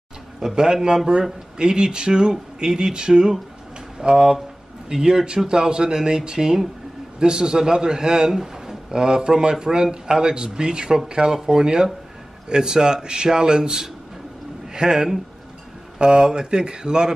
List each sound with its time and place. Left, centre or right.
0.4 s a man's voice: centre
8.3 s a sound: centre
8.9 s a man's voice: right